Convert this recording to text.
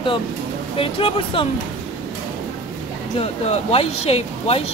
The very troublesome, the Y shape.